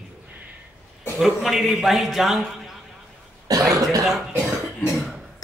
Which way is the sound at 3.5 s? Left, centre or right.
Right.